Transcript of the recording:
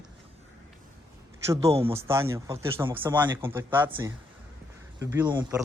В чудовому стані, фактично в максимальній комплектації, в білому.